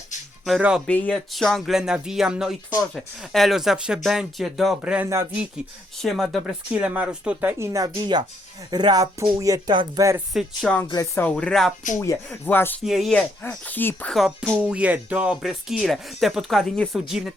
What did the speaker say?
Robię je ciągle, nawijam, no i tworzę. Elo zawsze będzie dobre nawiki. Siema, dobre skille, Marusz tutaj i nawija. Rapuję, tak wersy ciągle są, rapuję, właśnie je, hip-hopuję, dobre skille. Te podkłady nie są dziwne.